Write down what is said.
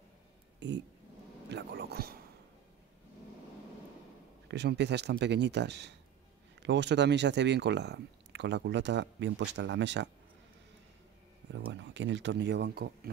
Y la coloco. Es que son piezas tan pequeñitas. Luego esto también se hace bien con la culata bien puesta en la mesa. Pero bueno, aquí en el tornillo banco no.